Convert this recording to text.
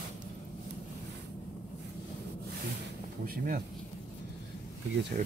보시면 그게 제가.